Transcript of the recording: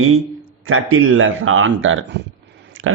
తటిల్లత అంటారు.